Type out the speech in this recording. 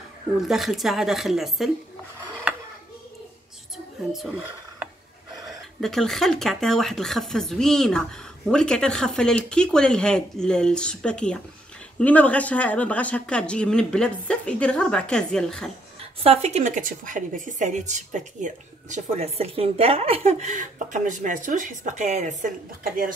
والداخل تاعها داخل العسل. شفتوا هانتوما داك الخل كيعطيها واحد الخفة زوينة، هو اللي كيعطي الخفة لا للكيك ولا لهاد الشباكيه. اللي ما بغاش هكا تجي منبله بزاف يدير غير ربع كاس ديال الخل. صافي كما كتشوفوا حبيباتي ساليت الشباكيه. شوفوا العسل فين داع، باقا ما جمعتوش حيت باقي العسل باقا دايرة.